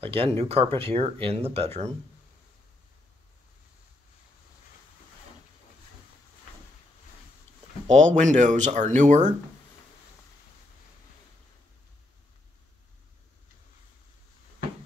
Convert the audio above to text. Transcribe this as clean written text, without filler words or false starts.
Again, new carpet here in the bedroom. All windows are newer.